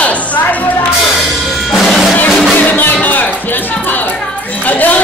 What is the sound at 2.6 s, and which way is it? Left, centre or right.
Music, left.